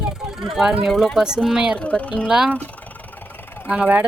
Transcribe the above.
இங்க பாருங்க எவ்வளோ பசுமையாக இருக்குது பார்த்தீங்களா? நாங்கள் வேட.